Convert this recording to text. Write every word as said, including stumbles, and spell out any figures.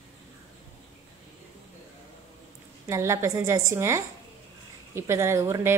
நல்லா பிசைஞ்சாச்சுங்க. இப்போ இதை உருண்டையை